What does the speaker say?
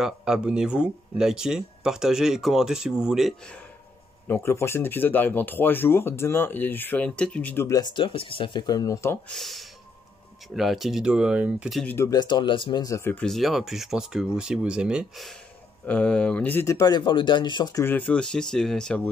Abonnez-vous, likez, partagez et commentez si vous voulez. Donc le prochain épisode arrive dans 3 jours. Demain, je ferai peut-être une vidéo blaster parce que ça fait quand même longtemps. La petite vidéo, une petite vidéo blaster de la semaine, ça fait plaisir. Et puis je pense que vous aussi vous aimez. N'hésitez pas à aller voir le dernier short que j'ai fait aussi, si ça vous